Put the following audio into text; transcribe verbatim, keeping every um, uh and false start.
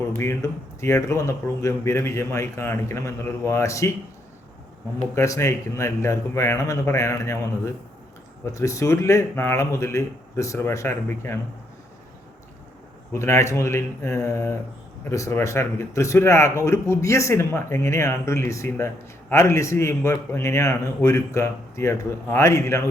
വീണ്ടും തിയേറ്ററിൽ വന്നപ്പോഴും ഗംഭീര വിജയമായി കാണിക്കണം എന്നുള്ളൊരു വാശി മമ്മൂക്കയെ സ്നേഹിക്കുന്ന എല്ലാവർക്കും വേണമെന്ന് പറയാനാണ് ഞാൻ വന്നത്. അപ്പോൾ തൃശ്ശൂരിൽ നാളെ മുതൽ റിസർവേഷൻ ആരംഭിക്കുകയാണ്. ബുധനാഴ്ച മുതൽ റിസർവേഷൻ ആരംഭിക്കും. തൃശ്ശൂർ രാഗം ഒരു പുതിയ സിനിമ എങ്ങനെയാണ് റിലീസ് ചെയ്യേണ്ടത്, ആ റിലീസ് ചെയ്യുമ്പോൾ എങ്ങനെയാണ് ഒരുക്കുക തിയേറ്റർ, ആ രീതിയിലാണ്.